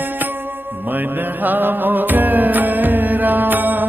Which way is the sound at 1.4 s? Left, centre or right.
Right.